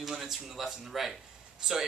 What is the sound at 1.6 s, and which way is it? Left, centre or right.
Speech, centre.